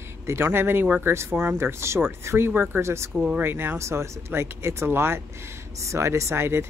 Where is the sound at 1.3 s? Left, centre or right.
Right.